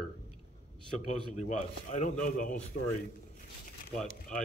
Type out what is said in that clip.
Supposedly was. I don't know the whole story, but I